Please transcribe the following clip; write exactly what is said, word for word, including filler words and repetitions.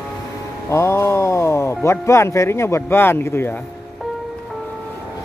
Oh, buat ban, ferinya buat ban gitu ya.